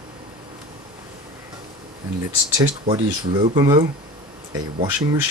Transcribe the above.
And let's test what is Robomow, a washing machine.